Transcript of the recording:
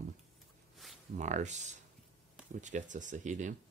Mars, which gets us a helium.